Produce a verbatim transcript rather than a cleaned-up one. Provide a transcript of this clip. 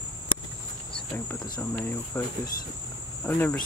See if I can put this on manual focus. I've never